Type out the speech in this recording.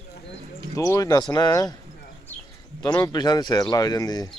توں ہی نسنا اے، تینوں وی پچھاں دی سر لگ جاندی اے۔